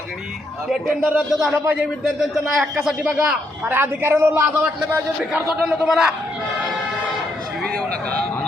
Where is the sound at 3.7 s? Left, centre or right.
Right.